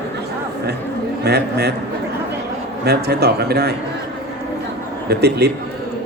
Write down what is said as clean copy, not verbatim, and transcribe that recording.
นะแมส แมสใช้ต่อกันไม่ได้ เดี๋ยวติดลิฟต์